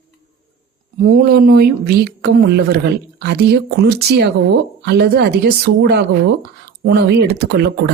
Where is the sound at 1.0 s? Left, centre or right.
Right.